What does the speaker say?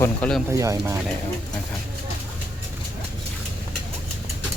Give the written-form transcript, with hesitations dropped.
คนก็เริ่มทยอยมาแล้วนะครับ